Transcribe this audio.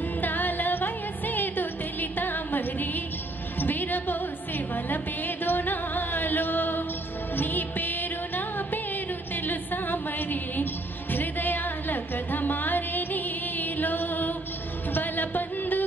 అందాల వయసేదో తెలితా మరి, విరబోసే వలపేదో నాలో. నీ పేరు నా పేరు తెలుసా మరి, హృదయాల కథ మారే నీలో. వలపందు.